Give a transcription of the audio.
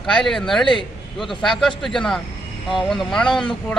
ಕಾಯಿಲೆಗೆ ನರಳಿ ಇವತ್ತು ಸಾಕಷ್ಟು ಜನ ಒಂದು ಮರಣವನ್ನು ಕೂಡ.